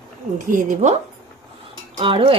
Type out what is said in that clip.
দিয়ে দেব আরও।